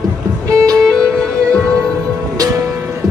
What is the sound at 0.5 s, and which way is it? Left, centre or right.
Music, right.